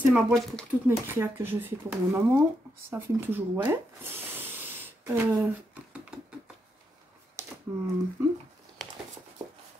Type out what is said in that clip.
C'est ma boîte pour toutes mes créas que je fais pour ma maman. Ça filme toujours, ouais.